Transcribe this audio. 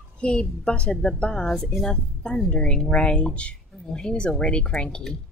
He butted the bars in a thundering rage. Oh, he was already cranky.